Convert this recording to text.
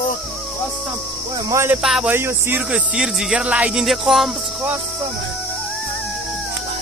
कसम मैले पा भयो यो शिरको शिर झिकेर लगाइदिन्थेँ कसम।